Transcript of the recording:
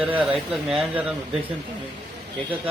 రైతులకు న్యాయం చేయాలనే ఉద్దేశంతో ఏకకాల.